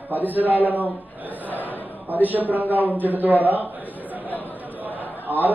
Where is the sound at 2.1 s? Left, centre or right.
Right.